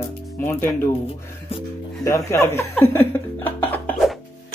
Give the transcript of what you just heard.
Mountain Dew डर के आगे।